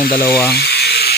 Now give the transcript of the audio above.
Dalawang.